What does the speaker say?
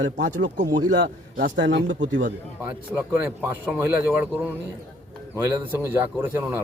তাহলে 5 লক্ষ মহিলা রাস্তায় নামবে প্রতিবাদে। 5 লক্ষ নেই, 500 মহিলা জোগাড় করুন উনি। মহিলাদের সঙ্গে যা করেছেন ওনারা।